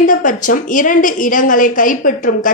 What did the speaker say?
குறைந்தபட்சம் 2 இடங்களை கைப்பற்றும்.